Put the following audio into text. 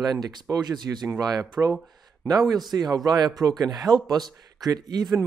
Blend exposures using Raya Pro. Now we'll see how Raya Pro can help us create even